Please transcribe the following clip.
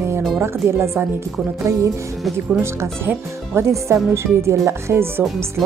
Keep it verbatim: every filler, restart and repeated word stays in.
الأوراق ديال لازانيا كيكونوا طريين ما كيكونوش قاصحين، وغادي نستعملوا شوية ديال خيزو مسلوق.